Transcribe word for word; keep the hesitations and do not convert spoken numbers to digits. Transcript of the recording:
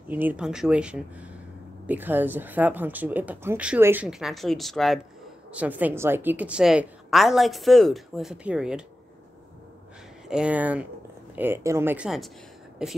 You need punctuation because without punctu- punctuation can actually describe some things. Like you could say, I like food with a period, and it, it'll make sense. If you